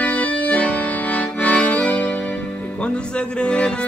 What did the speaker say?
E quando os segredos